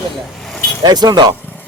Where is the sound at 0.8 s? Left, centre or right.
Right.